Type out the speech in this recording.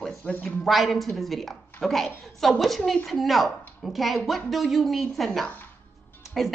Let's get right into this video. Okay, so what you need to know, okay, what do you need to know is